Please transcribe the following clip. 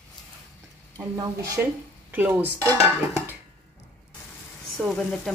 And now we shall close the lid. So when the